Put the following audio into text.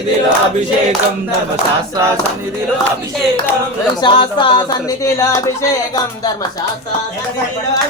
అభిషేకం, ధర్మశాస్త్ర సన్నిధిలో అభిషేకం. శాస్త్ర సన్నిధిలో అభిషేకం, ధర్మశాస్త్ర సన్నిధిలో.